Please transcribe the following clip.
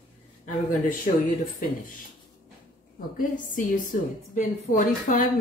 I'm going to show you the finish. Okay, see you soon. It's been 45